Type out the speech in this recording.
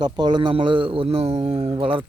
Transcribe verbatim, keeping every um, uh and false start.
കപ്പകളും നമ്മൾ ഒന്ന് വളർത്തി.